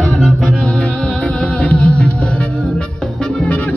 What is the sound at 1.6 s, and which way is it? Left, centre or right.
Music, left.